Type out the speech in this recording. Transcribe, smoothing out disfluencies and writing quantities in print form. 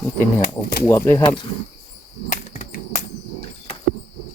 มีแต่เนื้ออวบๆเลยครับ